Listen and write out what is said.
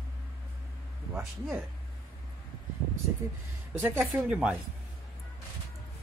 Eu acho que é. Eu sei que é filme demais.